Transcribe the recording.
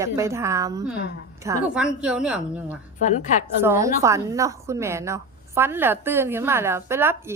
อยากไปถาม ค่ะ ก็ฝันเกี่ยวแนวนี้ยังวะ ฝันคักเอา สอง เนาะ ฝันเนาะคุณแม่เนาะ ฝันแล้วตื่นขึ้นมาแล้วไปหลับอีก